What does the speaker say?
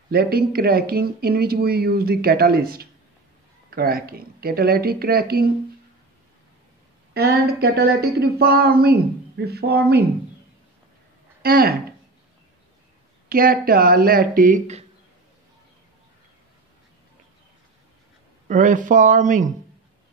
Catalytic cracking, in which we use the catalyst cracking, catalytic cracking and catalytic reforming and catalytic reforming.